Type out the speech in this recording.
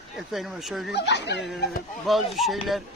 Efendime söyleyeyim, bazı şeyler.